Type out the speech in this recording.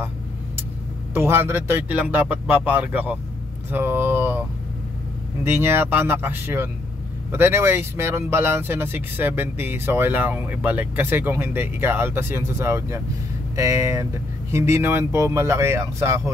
230 lang dapat papakarga ko. So, hindi niya yata na-cash yun. But anyways, meron balance na 670, so kailangan kong ibalik. Kasi kung hindi, ikaaltas yan sa sahod niya. And hindi naman po malaki ang sahod.